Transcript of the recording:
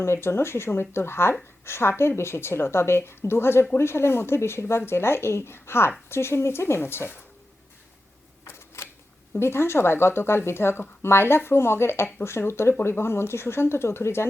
জন্মের জন্য শিশু মৃত্যুর হার 60-এর বেশি ছিল। তবে 2020 সালের মধ্যে বেশিরভাগ জেলায় এই হার 30-এর নিচে নেমেছে। বিধানসভায় গতকাল বিধায়ক মাইলা ফ্রু মগের এক প্রশ্নের উত্তরে পরিবহন মন্ত্রী সুশান্ত চৌধুরী জানান।